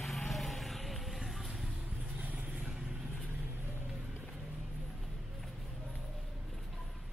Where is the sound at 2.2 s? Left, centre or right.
Right.